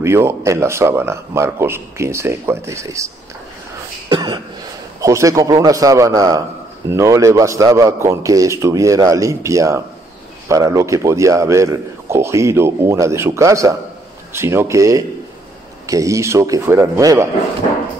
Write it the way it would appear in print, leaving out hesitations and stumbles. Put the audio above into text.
En la sábana. Marcos 15:46. José compró una sábana, no le bastaba con que estuviera limpia para lo que podía haber cogido una de su casa, sino que hizo que fuera nueva.